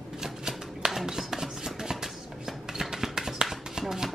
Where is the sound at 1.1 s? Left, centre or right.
Centre.